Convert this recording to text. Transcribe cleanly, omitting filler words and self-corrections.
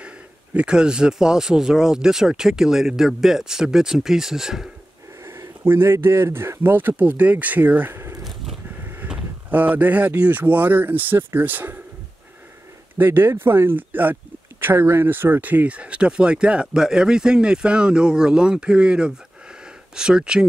because the fossils are all disarticulated. They're bits and pieces. When they did multiple digs here, they had to use water and sifters. They did find tyrannosaur teeth, stuff like that, but everything they found over a long period of searching